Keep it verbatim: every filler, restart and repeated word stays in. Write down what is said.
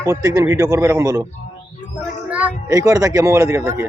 প্রত্যেকদিন ভিডিও করবো এরকম বলো। এই করে তাকিয়ে, মোবাইলের দিকে তাকিয়ে।